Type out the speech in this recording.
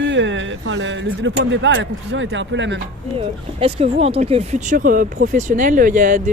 Enfin, le point de départ et la conclusion étaient un peu la même. Est-ce que vous, en tant que futur professionnel, il y a des